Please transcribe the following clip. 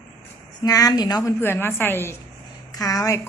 งานนี่เนาะเพื่อนๆมาใส่ ขาไว้